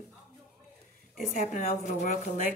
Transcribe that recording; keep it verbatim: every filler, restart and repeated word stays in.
It's happening over the world collectively.